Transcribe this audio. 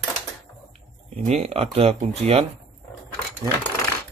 Ini ada kuncian ya.